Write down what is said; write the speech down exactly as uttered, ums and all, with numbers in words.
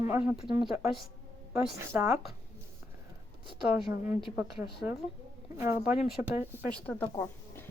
Можна придумати ось ось так. Це теж, ну, типа, красиво. Але потім ще пи- пишете тако.